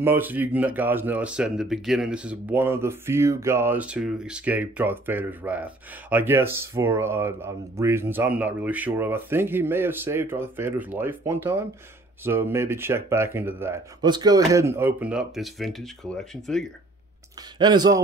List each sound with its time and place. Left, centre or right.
0.0 s speech: centre
17.6 s speech: centre